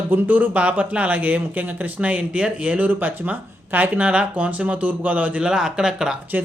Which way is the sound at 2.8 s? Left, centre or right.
Right.